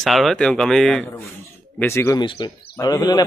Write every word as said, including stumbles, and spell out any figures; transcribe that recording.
Sir হয়, তেওঁক আমি বেছিকৈ মিছ কৰিম। আৰু এইফালে।